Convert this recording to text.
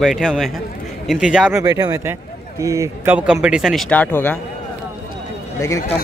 बैठे हुए हैं, इंतज़ार में बैठे हुए थे कि कब कंपटीशन स्टार्ट होगा, लेकिन।